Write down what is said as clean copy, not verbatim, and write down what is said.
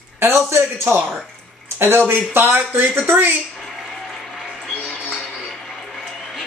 And I'll say a guitar. And there'll be 5, 3 for 3.